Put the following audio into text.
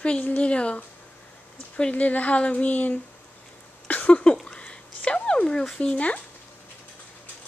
Pretty little Halloween. Show 'em, Rufina.